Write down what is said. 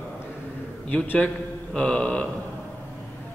You check.